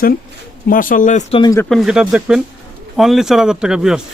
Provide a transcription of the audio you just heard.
মাশাআল্লাহ, স্টানিং দেখবেন, গেটআপ দেখবেন, অনলি 4000 টাকা ভিউয়ার্স।